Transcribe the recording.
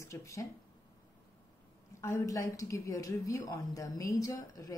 Description. I would like to give you a review on the major